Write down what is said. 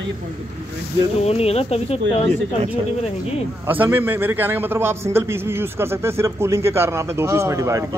ये तो नहीं है ना, तभी तो टर्न कंटिन्यूटी में रहेंगी। असल में मेरे कहने का मतलब आप सिंगल पीस भी यूज कर सकते हैं, सिर्फ कूलिंग के कारण आपने दो पीस में डिवाइड किया।